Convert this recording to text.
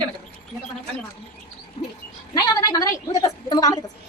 नहीं, नहीं, नहीं, नहीं, नहीं।